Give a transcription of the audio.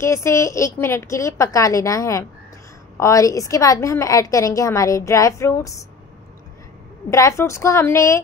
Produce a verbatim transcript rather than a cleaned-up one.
से एक मिनट के लिए पका लेना है। और इसके बाद में हम ऐड करेंगे हमारे dry fruits. Dry fruits को हमने।